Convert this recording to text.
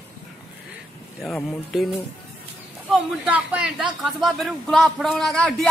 آ منڈے نوں۔ اوہ منڈا بھین دا خصما میرے گلاب پھڑاؤنا گا۔